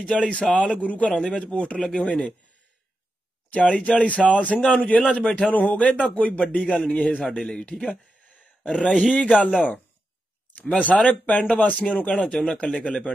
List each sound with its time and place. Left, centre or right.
0.0 s speech: centre
3.5 s speech: left
7.3 s a man's voice: centre
10.5 s speech: left